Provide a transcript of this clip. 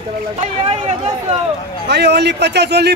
आइए only 50, only.